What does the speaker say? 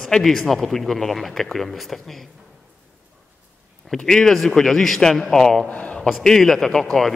Egész napot úgy gondolom meg kell különböztetni. Hogy érezzük, hogy az Isten az életet akarja.